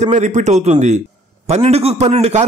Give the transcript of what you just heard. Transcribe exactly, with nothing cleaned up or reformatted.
Repeat అవుతుంది. పన్నెండుకు పన్నెండు.